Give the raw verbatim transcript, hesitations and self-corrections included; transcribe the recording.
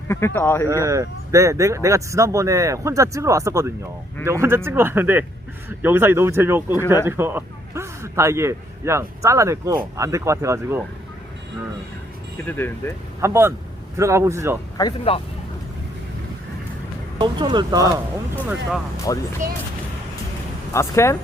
아, 여기. 네, 네, 내가, 내가 지난번에 혼자 찍으러 왔었거든요. 근데 음. 혼자 찍으러 왔는데 영상이 너무 재미없고 그래가지고 다 이게 그냥 잘라냈고 안 될 것 같아가지고 음. 기대되는데? 한번 들어가 보시죠. 가겠습니다. 엄청 넓다. 엄청 넓다. 어디? 아, 스캔?